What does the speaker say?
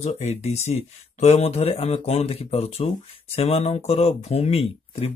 ADC ଦ୍ୱୟ ମଧ୍ୟରେ ଆମେ କ'ଣ ଦେଖିପାରୁଛୁ? ସେମାନଙ୍କର ଭୂମି।